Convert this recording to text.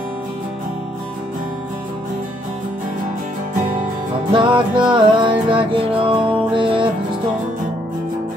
I'm knock, knock, knocking on heaven's door.